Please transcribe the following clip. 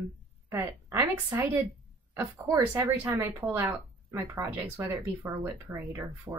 But I'm excited, of course, every time I pull out my projects, whether it be for a whip parade or for